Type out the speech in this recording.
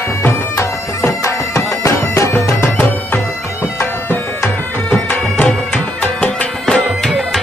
(no speech)